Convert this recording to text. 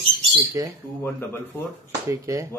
ठीक है। 2144। ठीक है।